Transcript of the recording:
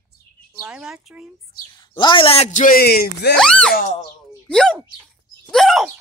Lilac Dreams? Lilac Dreams! There we go! You little.